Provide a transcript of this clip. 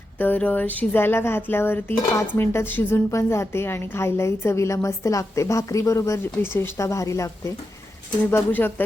तर शिजायला घातल्यावरती 5 मिनिटात शिजून पण जाते आणि खायलाही चवीला मस्त लागते. भाकरीबरोबर विशेषतः भारी लागते. तुम्ही बघू शकता.